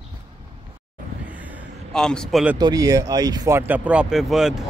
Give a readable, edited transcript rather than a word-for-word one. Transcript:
Am spălătorie aici foarte aproape, văd.